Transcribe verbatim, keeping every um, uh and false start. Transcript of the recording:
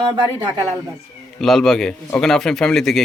আমার বাড়ি ঢাকা লালবাগ। লালবাগে। ওখানে আপনার ফ্যামিলিতে কে?